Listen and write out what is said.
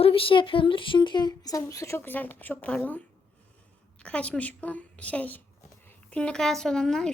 Bir şey yapıyorumdur çünkü mesela bu su çok güzeldi. Çok pardon. Kaçmış bu şey. Günlük hayat sorularına.